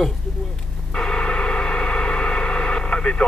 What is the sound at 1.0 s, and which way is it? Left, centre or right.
Gong, left.